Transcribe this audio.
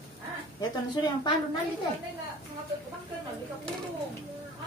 Ya, to sudah yang palu nali te.